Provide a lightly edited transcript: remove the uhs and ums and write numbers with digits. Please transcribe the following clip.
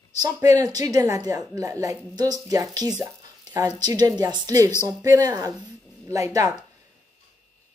Some parents treat them like those their kids, their children, their slaves. Some parents are like that.